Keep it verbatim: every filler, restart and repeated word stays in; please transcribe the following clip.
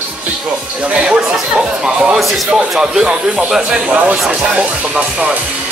Speak up. Yeah, my voice is fucked, man. My voice is fucked. I'll do, I'll do my best. My voice is fucked from last night.